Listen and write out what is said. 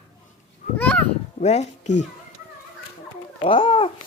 Weki. Oh.